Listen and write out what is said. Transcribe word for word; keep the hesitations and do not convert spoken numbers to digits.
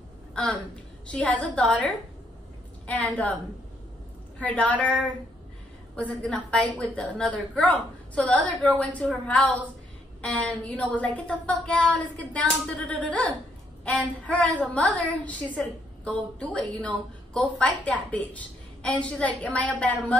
Um, she has a daughter, and um, her daughter wasn't gonna fight with another girl. So the other girl went to her house and, you know, was like, get the fuck out, let's get down, da da da da da. And her as a mother, she said, go do it, you know, go fight that bitch. And she's like, am I a bad mother?